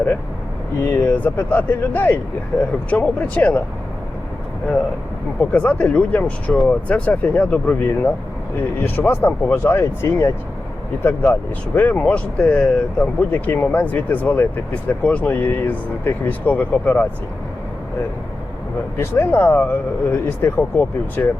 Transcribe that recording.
І запитати людей, в чому причина. Показати людям, що це вся фігня добровільна, і що вас там поважають, цінять і так далі. І що ви можете там в будь-який момент звідти звалити після кожної із тих військових операцій. Пішли із тих окопів чи